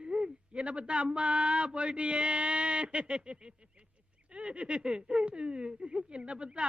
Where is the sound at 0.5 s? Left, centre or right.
Right.